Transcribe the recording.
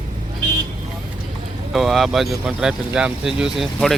તો આ બાજુ પણ ટ્રાફિક જામ થઈ ગયું છે. થોડીક.